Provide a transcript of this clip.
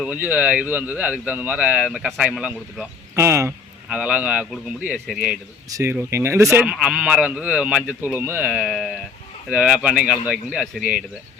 கொஞ்சம் இது வந்தது, அதுக்கு தகுந்த மாதிரி அந்த கஷாயமெல்லாம் கொடுத்துட்டோம். அதெல்லாம் கொடுக்க முடியும், சரியாயிடுது. சரி, ஓகேங்க. இந்த அம்மா மாதிரி வந்தது மஞ்சத்தூளும் இந்த வேப்பெண்ணையும் கலந்து வைக்க முடியும், அது சரியாயிடுது.